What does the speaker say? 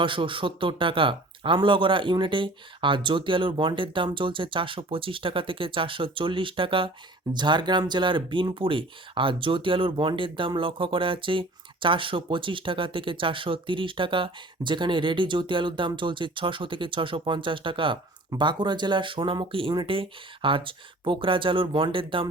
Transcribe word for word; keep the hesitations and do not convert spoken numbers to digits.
ছশো সত্তর টাকা। আমলাগড়া ইউনিটে আজ জ্যোতি আলুর বন্ডের দাম চলছে চারশো পঁচিশ টাকা থেকে চারশো চল্লিশ টাকা। ঝাড়গ্রাম জেলার বিনপুরে আজ জ্যোতি আলুর বন্ডের দাম লক্ষ্য করা যাচ্ছে চারশো পঁচিশ টাকা থেকে চারশো তিরিশ টাকা, যেখানে রেডি জ্যোতি আলুর দাম চলছে ছশো থেকে ছশো পঞ্চাশ টাকা। বাঁকুড়া জেলার সোনামুখী ইউনিটে আজ পোখরাজ আলুর বন্ডের দাম।